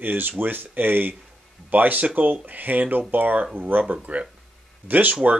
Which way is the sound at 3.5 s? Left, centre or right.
Right.